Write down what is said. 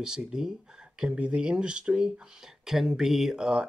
OECD, can be the industry, can be